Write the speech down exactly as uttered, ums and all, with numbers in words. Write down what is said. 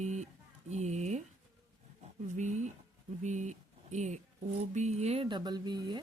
A V V A O B A double V A.